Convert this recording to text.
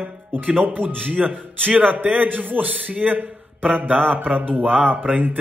o que não podia, tira até de você para dar, para doar, para entregar.